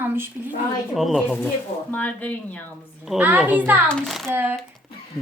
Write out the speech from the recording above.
Almış biliyor musun? Allah Allah. Margarin yağımız. Aa, biz de Allah Allah. almıştık.